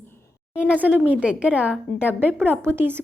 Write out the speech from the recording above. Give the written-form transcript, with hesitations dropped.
నేనసలు మీ దగ్గర డబ్బెప్పుడు అప్పు తీసుకు.